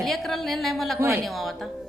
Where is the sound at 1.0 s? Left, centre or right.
Right.